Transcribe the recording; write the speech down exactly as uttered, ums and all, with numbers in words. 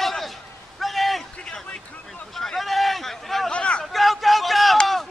Ready! Ready! Go, go, go!